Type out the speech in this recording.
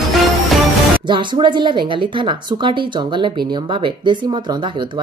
ଝାରସୁଗୁଡ଼ା ଜିଲ୍ଲା ରେଙ୍ଗାଲି ଥାନା ସୁକାଡି ଜଙ୍ଗଲନେ ବେନିୟମ ଭାବେ ଦେଶୀ ମଦ ରନ୍ଧା ହେଉଥିବା।